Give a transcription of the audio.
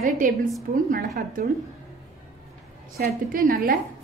அரை table spoon மிளகாத்தூள் சேர்த்துட்டு நல்லா